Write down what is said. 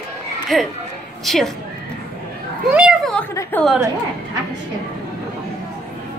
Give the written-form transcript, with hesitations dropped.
Dìreach mìorbhaileach air a h-uile rud. Yeah, tha sin.